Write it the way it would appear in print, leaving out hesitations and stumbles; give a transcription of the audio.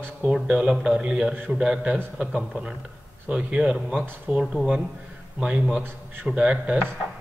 Code developed earlier should act as a component. So here mux 4 to 1 mymux should act as